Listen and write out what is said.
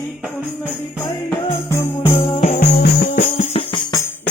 ఉన్నది పైలోకములో.